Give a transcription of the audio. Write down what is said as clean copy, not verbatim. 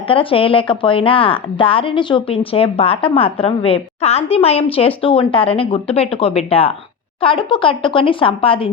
దగ్గర చేయలేకపోయినా దారిని చూపించే బాట మాత్రం కాంతిమయం చేస్తూ ఉంటారని గుర్తుపెట్టుకో బిడ్డ. కడుపు కట్టుకొని సంపాదించు.